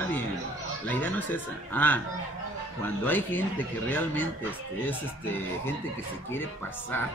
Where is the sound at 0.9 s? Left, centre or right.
Centre.